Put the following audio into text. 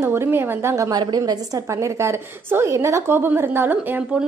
அந்த உரிமையை வந்து அங்கே மறுபடியும் ரெஜிஸ்டர் பண்ணியிருக்காரு. ஸோ என்னதான் கோபம் இருந்தாலும் என் பொண்ணு.